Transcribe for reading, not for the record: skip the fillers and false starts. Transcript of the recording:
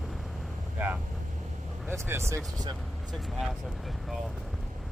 Yeah. That's be a 6 or 7, 6.5, 7 foot tall.